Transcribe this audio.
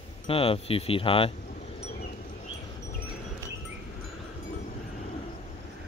A few feet high.